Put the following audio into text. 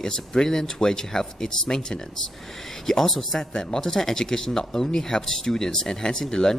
Is a brilliant way to help its maintenance. He also said that mother tongue education not only helped students enhancing the learning.